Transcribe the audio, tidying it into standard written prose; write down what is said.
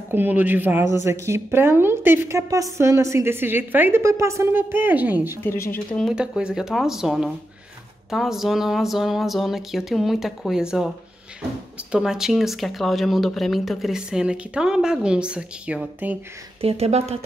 Acúmulo de vasos aqui pra não ter que ficar passando assim desse jeito. Vai depois passando no meu pé, gente. Gente, eu tenho muita coisa aqui. Eu tô uma zona, ó. Tá uma zona, uma zona, uma zona aqui. Eu tenho muita coisa, ó. Os tomatinhos que a Cláudia mandou pra mim estão crescendo aqui. Tá uma bagunça aqui, ó. Tem até batata.